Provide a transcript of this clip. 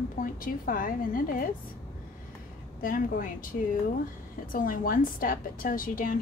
0.25, and it is. Then I'm going to, it's only one step, it tells you down